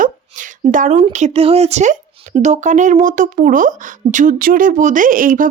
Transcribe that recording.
দারুণ খেতে হয়েছে, দোকানের মতো পুরো ঝুরঝুরে বোঁদে এইভাবে।